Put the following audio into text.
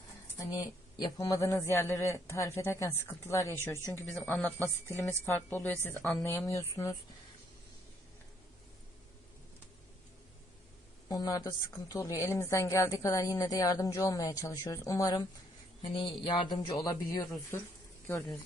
Hani yapamadığınız yerleri tarif ederken sıkıntılar yaşıyoruz. Çünkü bizim anlatma stilimiz farklı oluyor. Siz anlayamıyorsunuz. Onlarda sıkıntı oluyor. Elimizden geldiği kadar yine de yardımcı olmaya çalışıyoruz. Umarım hani yardımcı olabiliyoruzdur. Gördüğünüz